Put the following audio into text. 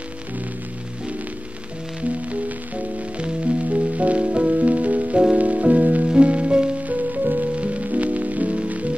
(no speech)